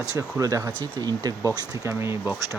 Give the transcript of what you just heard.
আজকে খুলে দেখাচ্ছি যে ইনটেক বক্স থেকে আমি বক্সটা।